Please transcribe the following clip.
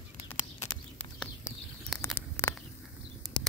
(no speech)